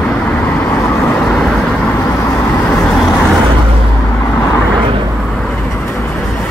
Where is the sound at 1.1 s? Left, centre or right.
Centre.